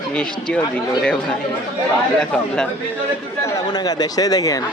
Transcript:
মিষ্টিও দিল রে ভাই, কাবলা কাবলা। কালাভুনা খাতে এসে দেখেন।